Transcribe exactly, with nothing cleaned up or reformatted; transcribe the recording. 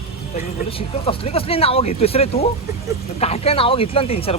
तर मी बोललो, शिरकर, कसली कसली नावं घेतोस रे तू? काय काय नावं घेतलं ना तीन चार.